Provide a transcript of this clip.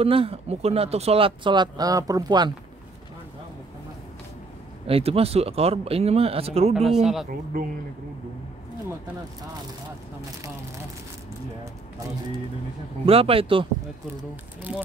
Nah, mukena untuk sholat perempuan. Nah, itu mah ini mah asa kerudung. Kerudung ini kerudung. Ini makanan salad sama-sama. Iya, kalau di Indonesia kerudung. Berapa itu? Kerudung. Ini.